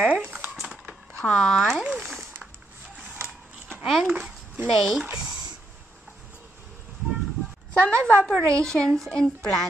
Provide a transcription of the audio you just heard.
Ponds, and lakes. Some evaporations in plants.